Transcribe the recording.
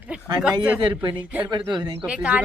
అన్న అయ్యే సరిపోయింది, ఇంకేడ పెడుతుంది ఇంకో ఫ్రిడ్జ్.